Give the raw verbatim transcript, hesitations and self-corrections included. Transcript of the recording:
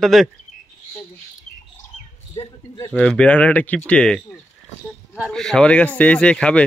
দে। বিরাট একটা কিপটে, সবার কাছে চেয়ে চেয়ে খাবে।